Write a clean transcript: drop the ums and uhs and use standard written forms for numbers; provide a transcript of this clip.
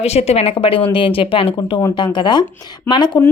భవిష్యత్తు వెనకబడి ఉంది అని చెప్పి అనుకుంటూ ఉంటాం కదా. మనకున్న